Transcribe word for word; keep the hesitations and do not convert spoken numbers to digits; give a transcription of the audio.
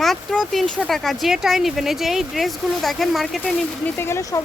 মাত্র তিনশো টাকা, যেটাই নেবেন। এই যে এই ড্রেসগুলো দেখেন, মার্কেটে নিতে গেলে সব।